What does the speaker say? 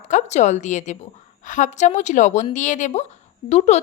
Cup জল দিয়ে দেব, half চামচ লবণ দিয়ে দেব, দুটো।